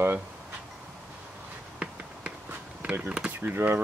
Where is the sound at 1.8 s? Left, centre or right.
Right.